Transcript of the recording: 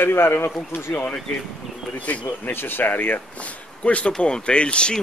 Arrivare a una conclusione che ritengo necessaria. Questo ponte è il simbolo.